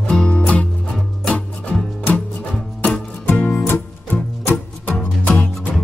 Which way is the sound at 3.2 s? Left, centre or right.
Left.